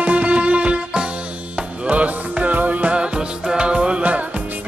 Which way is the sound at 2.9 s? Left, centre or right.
Right.